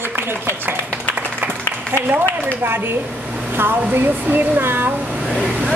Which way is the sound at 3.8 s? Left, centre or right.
Right.